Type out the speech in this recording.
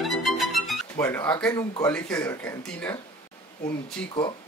Bueno, acá en un colegio de Argentina, un chico